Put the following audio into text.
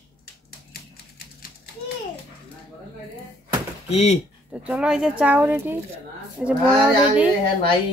কি? তো চলো, এই যে চাও রেডি, এই যে বড়াও রেডি। হ্যাঁ নাই।